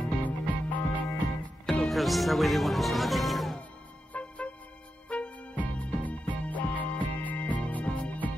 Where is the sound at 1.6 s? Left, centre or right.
Centre.